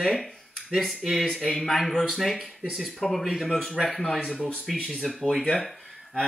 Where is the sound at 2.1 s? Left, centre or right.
Centre.